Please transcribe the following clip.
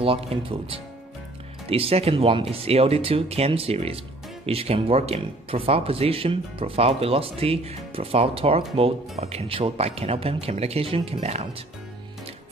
Analog input. The second one is ALD2 CAM series, which can work in profile position, profile velocity, profile torque mode, or controlled by CANopen communication command.